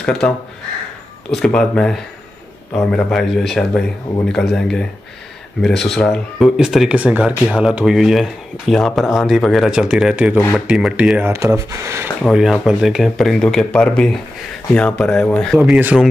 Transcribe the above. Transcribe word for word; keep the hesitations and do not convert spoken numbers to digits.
करता हूँ। तो उसके बाद मैं और मेरा भाई जो है शायद भाई वो निकल जाएंगे मेरे ससुराल। तो इस तरीके से घर की हालत हुई हुई है। यहाँ पर आंधी वगैरह चलती रहती है तो मट्टी मट्टी है हर तरफ। और यहाँ पर देखें परिंदों के पर भी यहाँ पर आए हुए हैं। तो अभी इस रूम।